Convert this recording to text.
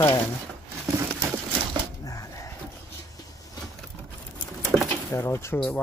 Tơ rô chư.